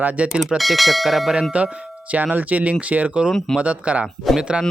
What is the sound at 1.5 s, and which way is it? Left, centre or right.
Speech, right.